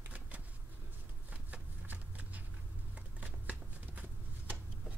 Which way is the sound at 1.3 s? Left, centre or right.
Right.